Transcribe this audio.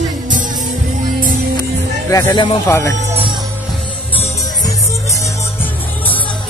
Ria khai le mangpha ve.